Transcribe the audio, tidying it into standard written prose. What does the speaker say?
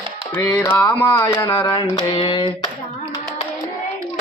శ్రీరామాయణ రండి. రామాయణ.